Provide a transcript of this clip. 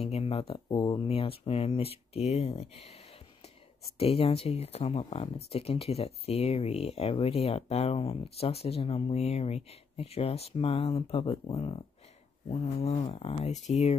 Thinking about the old me, I swear I miss you dearly. Stay down till you come up, I've been sticking to that theory. Every day I battle, I'm exhausted and I'm weary. Make sure I smile in public when alone, eyes teary.